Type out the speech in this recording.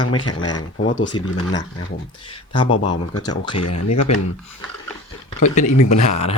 ไม่แข็งแรง เพราะว่าตัว CD มันหนักนะครับผม ถ้าเบาๆมันก็จะโอเคนะนี่ก็เป็นอีกหนึ่งปัญหานะ